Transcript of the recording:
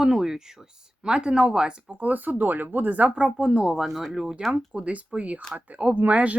Пропонують щось. Майте на увазі, по колесу долі буде запропоновано людям кудись поїхати. Обмеження.